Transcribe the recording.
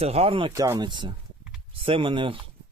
Гарно тянеться. Все мене.